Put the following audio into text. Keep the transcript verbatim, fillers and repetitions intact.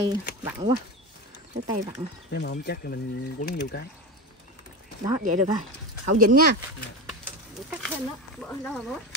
Vặn quá. Cái tay vặn. Nếu mà không chắc thì mình quấn nhiều cái. Đó, vậy được rồi. Hậu vịnh nha. Để cắt thêm đó. Đâu rồi bố?